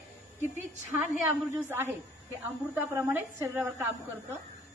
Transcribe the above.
किती छान हे अमृत ज्यूस आहे. हे अमृताप्रमाणेच शरीरावर काम करतं.